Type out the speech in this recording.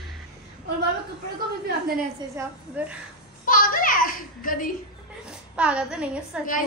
और वहाँ कपड़े को भी आपने ऐसे ऐसे आप उधर। पागल है गधी। पागल तो नहीं है सच।